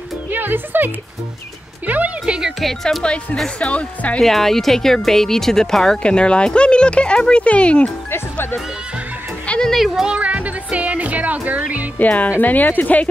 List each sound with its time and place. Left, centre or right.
0.3 s music: right
2.2 s music: centre
2.6 s speech: centre
3.5 s speech: left
4.2 s speech: centre
6.0 s speech: left
8.1 s music: left
9.8 s speech: centre
10.0 s music: right
12.0 s speech: left